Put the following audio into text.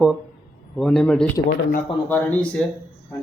1 ml district water નાખવાનું કારણ એ છે.